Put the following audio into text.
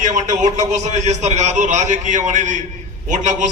అంటే ఓట్ల కోసమే చేస్తారు కాదు, రాజకీయం అనేది ఓట్ల కోసం.